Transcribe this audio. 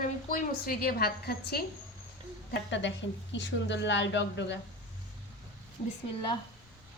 আমি পুঁই মুসরি দিয়ে ভাত খাচ্ছি। ভাতটা দেখেন কি সুন্দর লাল ডগডগা। বিসমিল্লাহ।